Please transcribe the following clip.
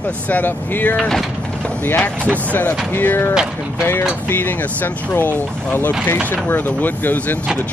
Set up here, the axis set up here, a conveyor feeding a central location where the wood goes into the